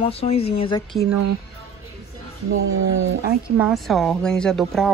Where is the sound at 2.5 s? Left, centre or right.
Right.